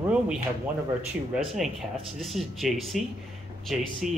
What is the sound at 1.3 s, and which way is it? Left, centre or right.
Speech, centre.